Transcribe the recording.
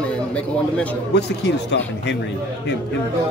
And make them one-dimensional. What's the key to stopping Henry? Him?